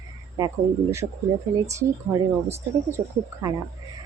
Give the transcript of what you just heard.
দেখো এইগুলো সব খুলে ফেলেছি, ঘরের অবস্থা দেখেছো খুব খারাপ।